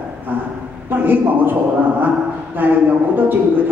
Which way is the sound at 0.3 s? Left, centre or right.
Right.